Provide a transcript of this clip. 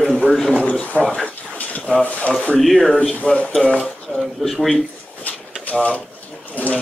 Versions of this talk for years, but this week when